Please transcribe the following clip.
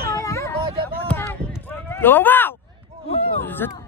Đưa bóng vào. Rất.